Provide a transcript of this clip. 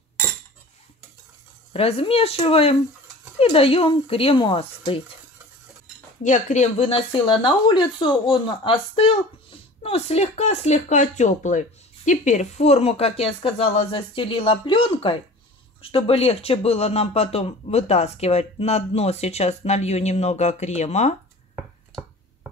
Размешиваем и даем крему остыть. Я крем выносила на улицу, он остыл, но слегка-слегка теплый. Теперь форму, как я сказала, застелила пленкой, чтобы легче было нам потом вытаскивать. На дно сейчас налью немного крема.